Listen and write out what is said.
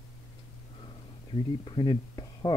3D printed part.